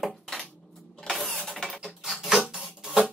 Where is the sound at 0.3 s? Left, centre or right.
Centre.